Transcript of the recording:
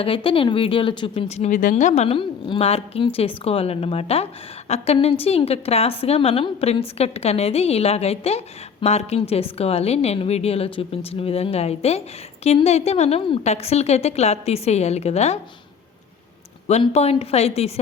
అయితే నేను వీడియోలో చూపించిన విధంగా మనం మార్కింగ్ చేసుకోవాలన్నమాట. అక్కడి నుంచి ఇంకా క్రాస్గా మనం ప్రిన్స్ కట్ అనేది ఇలాగైతే మార్కింగ్ చేసుకోవాలి. నేను వీడియోలో చూపించిన విధంగా అయితే కింద అయితే మనం టక్స్లకి అయితే క్లాత్ తీసేయాలి కదా, 1.5 తీసే.